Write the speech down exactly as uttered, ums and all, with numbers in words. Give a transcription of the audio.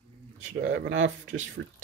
Should I have enough just for